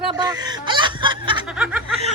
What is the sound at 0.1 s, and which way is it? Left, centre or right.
Snicker, centre.